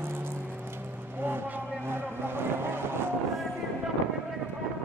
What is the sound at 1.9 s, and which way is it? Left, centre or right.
Vehicle, right.